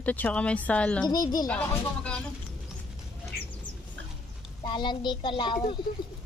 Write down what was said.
Ito tsaka may sala. Dinidila. Salang di ko laway.